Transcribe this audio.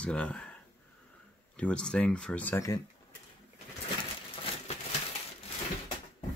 It's gonna do its thing for a second.